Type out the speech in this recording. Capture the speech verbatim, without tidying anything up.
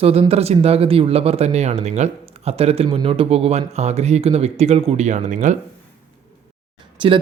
സ്വതന്ത്ര ചിന്താഗതിയുള്ളവർ തന്നെയാണ് നിങ്ങൾ. അത്തരത്തിൽ മുന്നോട്ടു പോകുവാൻ ആഗ്രഹിക്കുന്ന വ്യക്തികൾ കൂടിയാണ് നിങ്ങൾ. ചില.